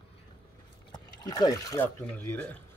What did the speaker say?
Yıkayın yaptığınız yeri.